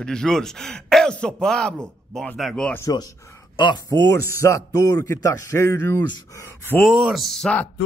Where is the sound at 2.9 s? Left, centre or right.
Left.